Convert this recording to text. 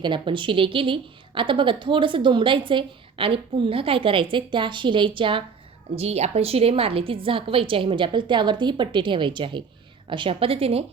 आपण शिलाई केली. आता बघा थोडंसं दुमडायचं आहे आणि पुन्हा काय करायचं आहे, त्या शिलाईच्या जी आपण शिलाई मारली ती झाकवायची आहे, म्हणजे आपल्याला त्यावरती ही पट्टी ठेवायची आहे अशा पद्धतीने.